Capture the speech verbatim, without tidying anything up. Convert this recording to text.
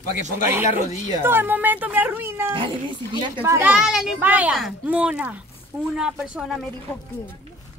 Para que ponga ahí la rodilla. Todo el momento me arruina. Dale, Bessy, tírate al Dale, no importa. Vaya, mona, una persona me dijo que.